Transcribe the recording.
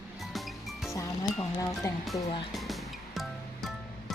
สาวน้อยของเราแต่งตัว